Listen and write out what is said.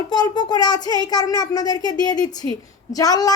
অল্প অল্প করে আছে, এই কারণে আপনাদেরকে দিয়ে দিচ্ছি। যার।